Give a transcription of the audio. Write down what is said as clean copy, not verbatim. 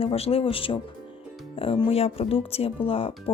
Важливо, щоб моя продукція була.